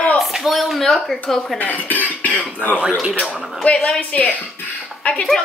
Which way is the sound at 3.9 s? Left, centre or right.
Left.